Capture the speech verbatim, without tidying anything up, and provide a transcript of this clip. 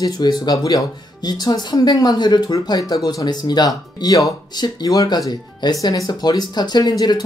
조회수가 무려 이천삼백만 회를 돌파했다고 전했습니다. 이어 십이월까지 에스엔에스 버리스타 챌린지를